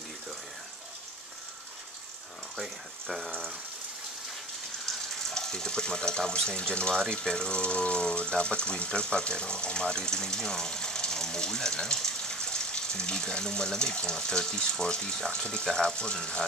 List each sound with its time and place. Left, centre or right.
2.5 s water: centre
5.3 s speech: centre